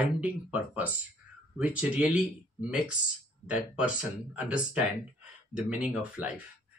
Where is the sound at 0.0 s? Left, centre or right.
Centre.